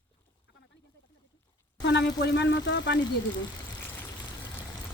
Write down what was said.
এখন আমি পরিমাণ মতো পানি দিয়ে দেব।